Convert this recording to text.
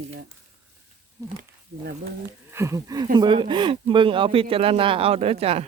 นี่ละเบิ่ง เบิ่งเบิ่งเอาพิจารณาเอาเด้อจ้ะ